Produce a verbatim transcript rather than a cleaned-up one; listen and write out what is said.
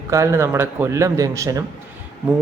മുക്കാലിന് നമ്മുടെ കൊല്ലം ജംഗ്ഷനും.